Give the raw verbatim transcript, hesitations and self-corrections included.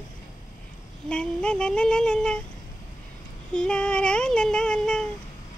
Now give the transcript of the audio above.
ला ला ला ला ला ला ला ला ला ला ला।